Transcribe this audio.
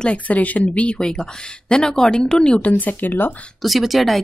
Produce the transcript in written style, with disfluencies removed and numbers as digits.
Acceleration وی ہوئے گا۔ Then according to Newton second law, تسیں بچے۔